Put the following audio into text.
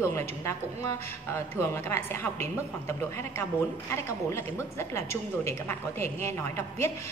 Thường là chúng ta cũng thường là các bạn sẽ học đến mức khoảng tầm độ HSK 4. HSK 4 là cái mức rất là chung rồi để các bạn có thể nghe nói đọc viết.